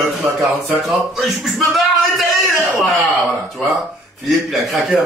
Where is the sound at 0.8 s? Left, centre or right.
Centre.